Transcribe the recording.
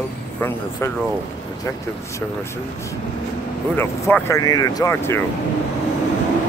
From the Federal Protective Services. Who the fuck I need to talk to?